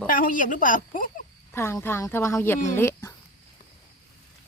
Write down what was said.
ทางเขาเหยียบหรือเปล่า ทางถ้าว่าเขาเหยียบมันเละ